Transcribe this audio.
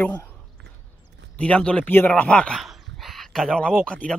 Tirándole piedra a las vacas. Callado la boca, tirando.